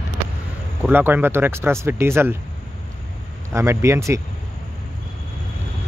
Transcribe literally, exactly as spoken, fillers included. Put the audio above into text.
Kurla Coimbatore Express with diesel. I'm at B N C.